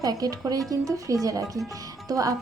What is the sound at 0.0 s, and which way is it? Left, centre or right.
Speech, right.